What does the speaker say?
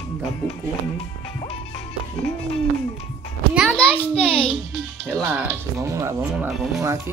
Ainda bugou, hein? Não gostei. Relaxa, vamos lá, vamos lá, vamos lá. Que